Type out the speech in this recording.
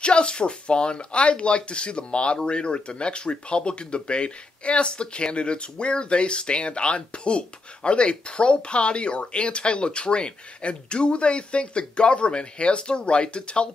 Just for fun, I'd like to see the moderator at the next Republican debate ask the candidates where they stand on poop. Are they pro-potty or anti-latrine? And do they think the government has the right to tell